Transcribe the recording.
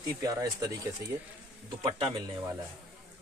ही प्यारा इस तरीके से ये दुपट्टा मिलने वाला है।